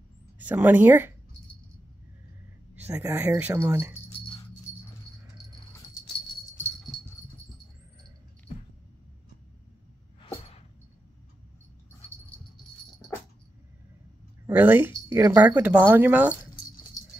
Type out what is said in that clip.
Someone here? She's like, I hear someone. Really? You gonna bark with the ball in your mouth?